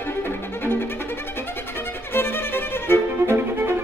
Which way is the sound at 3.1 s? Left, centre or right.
Right.